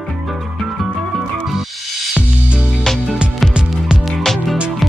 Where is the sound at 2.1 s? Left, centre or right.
Right.